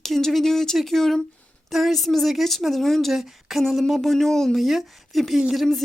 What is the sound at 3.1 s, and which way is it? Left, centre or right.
Speech, centre.